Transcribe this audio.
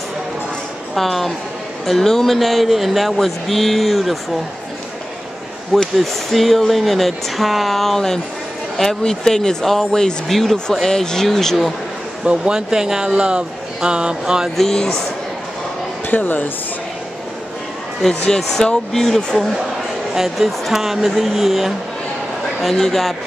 Illuminated, and that was beautiful with the ceiling and the tile, and everything is always beautiful as usual. But one thing I love are these pillars. It's just so beautiful at this time of the year. And you got